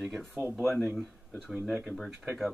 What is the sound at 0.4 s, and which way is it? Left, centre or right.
Speech, right.